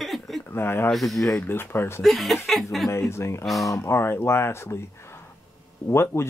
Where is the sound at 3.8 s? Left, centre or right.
Left.